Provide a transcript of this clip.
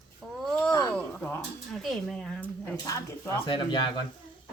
โอ้ 32 เอาที่แม่นะ ได้ 32 ใส่น้ำยาก่อน